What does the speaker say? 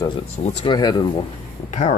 Does it. So let's go ahead and we'll power.